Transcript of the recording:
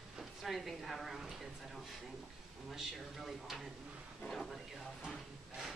It's not anything to have around kids, I don't think, unless you're really on it and don't let it get all funky. But.